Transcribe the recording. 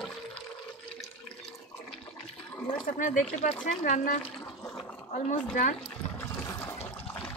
আপনারা দেখতে পাচ্ছেন রান্না অলমোস্ট ডান।